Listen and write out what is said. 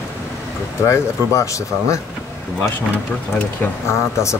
Por trás, é por baixo, você fala, né? Por baixo não, é por trás aqui, ó. Ah, tá. Essa